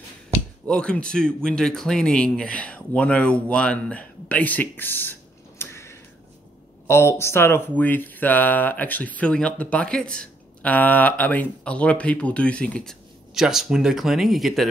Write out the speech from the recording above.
Welcome to Window Cleaning 101 Basics. I'll start off with actually filling up the bucket. I mean, a lot of people do think it's just window cleaning. You get that.